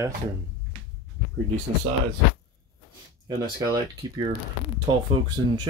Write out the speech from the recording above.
Bathroom, pretty decent size. Got a nice skylight to keep your tall folks in check.